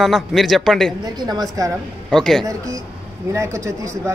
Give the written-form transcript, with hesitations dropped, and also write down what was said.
అన్న మీరు చెప్పండి. అందరికీ నమస్కారం. ఓకే. అందరికీ వినాయక చవితి.